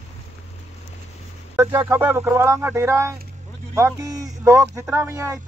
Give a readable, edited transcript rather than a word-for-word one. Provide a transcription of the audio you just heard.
सज्जा खब्बे बकरवाला का डेरा है। बाकी लोग जितना भी है।